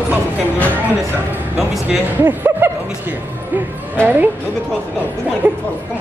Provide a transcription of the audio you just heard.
Closer, camera girl. Come on this side. Don't be scared. Don't be scared. Ready? A little bit closer. No, we want to get close. Come on.